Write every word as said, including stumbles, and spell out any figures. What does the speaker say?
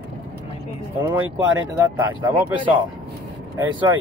uma e quarenta da tarde, tá bom, pessoal? É isso aí.